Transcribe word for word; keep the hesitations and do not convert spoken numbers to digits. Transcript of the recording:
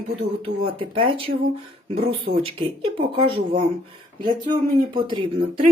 Буду готувати печиво, брусочки і покажу вам. Для цього мені потрібно три.